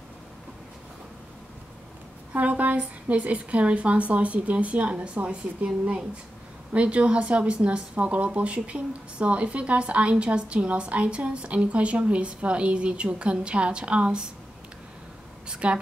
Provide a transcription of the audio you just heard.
Hello guys, this is Kerry from SewEasy.co and SewEasy.net. We do wholesale business for global shipping, so if you guys are interested in those items, any question, please feel easy to contact us. Skype.